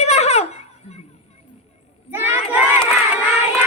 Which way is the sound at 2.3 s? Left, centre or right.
Centre.